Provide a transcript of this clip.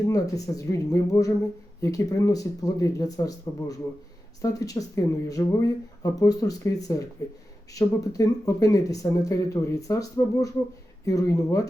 Єднатися з людьми Божими, які приносять плоди для Царства Божого, стати частиною живої апостольської церкви, щоб опинитися на території Царства Божого і руйнувати.